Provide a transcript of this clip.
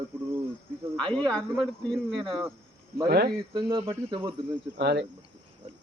ఇప్పుడు తీసేది అయ్యి అందుబట్టి తీని నేను. మరి ఇష్టంగా మట్టుకు తెవ్వద్దు నేను చెప్తున్నాను. అది.